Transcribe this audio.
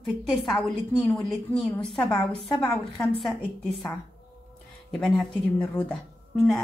في التسعة والاتنين والاتنين والسبعة والسبعة والخمسة التسعة. يبقى أنا هبتدي من ال row ده. مين؟